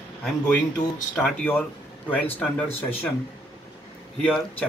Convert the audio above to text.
I am going to start your 12th standard session. Here,